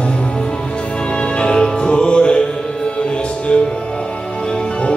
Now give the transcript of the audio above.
Nel cuore resterà.